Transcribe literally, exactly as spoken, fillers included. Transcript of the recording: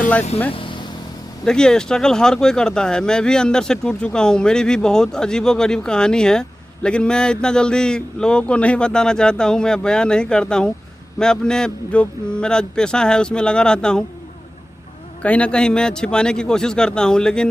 Life में। देखिए, struggle हर कोई करता है। मैं भी अंदर से टूट चुका हूँ, मेरी भी बहुत अजीबो गरीब कहानी है, लेकिन मैं इतना जल्दी लोगों को नहीं बताना चाहता हूँ, मैं बयान नहीं करता हूँ। मैं अपने जो मेरा पेशा है उसमें लगा रहता हूँ, कहीं ना कहीं मैं छिपाने की कोशिश करता हूँ, लेकिन।